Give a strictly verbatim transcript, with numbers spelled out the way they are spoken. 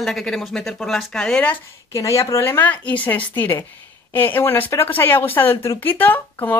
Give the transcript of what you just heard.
Que queremos meter por las caderas, que no haya problema y se estire. Eh, bueno, espero que os haya gustado el truquito. Como